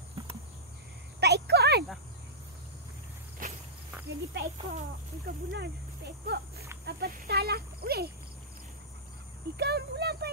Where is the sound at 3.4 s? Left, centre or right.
Right.